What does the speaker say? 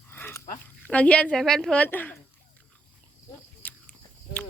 นักเรียนใส่แพมเพิร์ส